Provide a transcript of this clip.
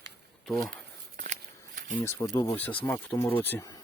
То мені сподобався смак в тому році.